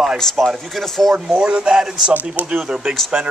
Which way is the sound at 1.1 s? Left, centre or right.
Centre.